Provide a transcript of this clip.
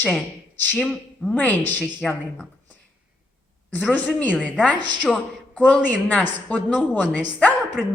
Чим менших ялинок. Зрозуміли, да, що коли в нас одного не стало предмету,